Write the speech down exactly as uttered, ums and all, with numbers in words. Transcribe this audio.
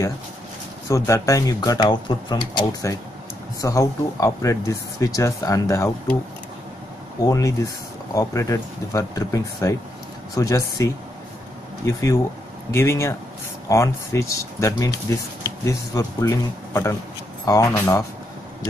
So that time you got output from outside. So how to operate these switches and how to only this operated for tripping side. So just see, if you giving a on switch, that means this this is for pulling button on and off.